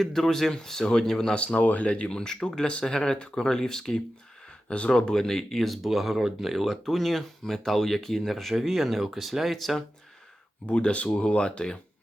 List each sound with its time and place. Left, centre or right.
0.0 s speech: centre
1.5 s speech: left
2.1 s speech: centre
10.7 s speech: left